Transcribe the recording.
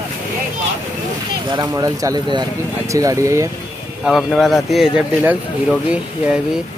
11 model 40,000 की अच्छी गाड़ी है ये। अब अपने पास आती है HF deluxe hero की, यह भी।